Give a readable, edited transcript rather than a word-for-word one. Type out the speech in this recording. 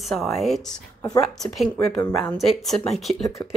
Side. I've wrapped a pink ribbon round it to make it look a bit